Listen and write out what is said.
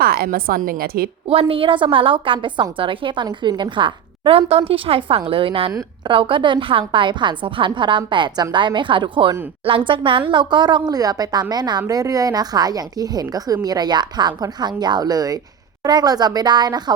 ป่าแอมะซอน1อาทิตย์ วันนี้เราจะมาเล่าการไปส่องจระเข้ตอนกลางคืนกันค่ะ เริ่มต้นที่ชายฝั่งเลยนั้น เราก็เดินทางไปผ่านสะพานพระราม 8จำได้ไหมคะทุกคน หลังจากนั้นเราก็ร่องเรือไปตามแม่น้ำเรื่อยๆนะคะ อย่างที่เห็นก็คือมีระยะทางค่อนข้างยาวเลย แรกเราจำไม่ได้นะคะ